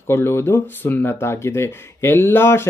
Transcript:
ಕೊಳ್ಳುವುದು ಸುನ್ನತಾಗಿದೆ. ಎಲ್ಲ.